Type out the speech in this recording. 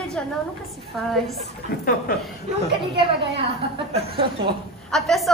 De anão nunca se faz. Nunca ninguém vai ganhar. A pessoa.